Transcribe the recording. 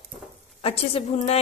अच्छे से भूनना है।